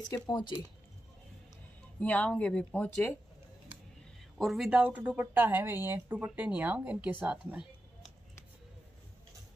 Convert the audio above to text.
इसके पोंचे, ये आओगे भी पोंचे, और विदाउट दुपट्टा है वे, ये दुपट्टे नहीं आओगे इनके साथ में।